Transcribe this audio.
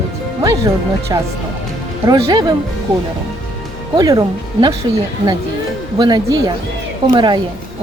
Майже одночасно рожевим кольором, кольором нашої надії, бо надія помирає.